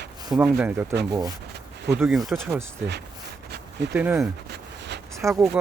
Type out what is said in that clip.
도망다닐 때, 어떤 뭐 도둑이 쫓아왔을 때, 이때는 사고가.